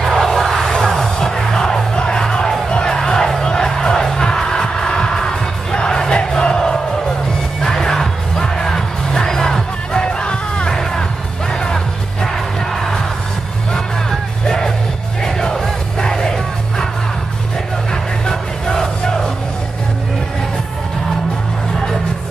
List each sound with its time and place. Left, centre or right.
0.0 s a sound: centre
0.8 s music: centre
10.7 s music: centre
14.4 s music: centre
18.2 s music: centre